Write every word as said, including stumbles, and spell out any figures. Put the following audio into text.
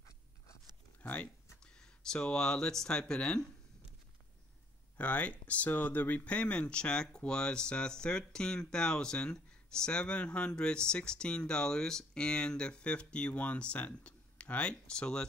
All right, so uh, let's type it in. All right, so the repayment check was uh, thirteen thousand seven hundred sixteen dollars and fifty-one cents. All right, so let's